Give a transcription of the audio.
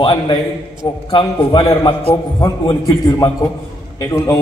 O anday ko kanko valeur makko, ko honɗum woni culture makko, e ɗum ɗon.